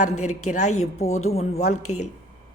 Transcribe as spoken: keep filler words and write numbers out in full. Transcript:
உட்கார்ந்திருக்கிறாய் இப்போது உன் வாழ்க்கையில்.